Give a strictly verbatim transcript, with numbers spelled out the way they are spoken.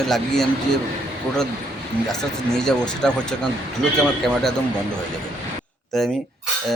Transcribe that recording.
লাগিয়ে আমি যে পুরোটা আস্তে আস্তে নিয়ে যাবো সেটা হচ্ছে, কারণ ধুলোতে আমার ক্যামেরাটা একদম বন্ধ হয়ে যাবে। তাই আমি।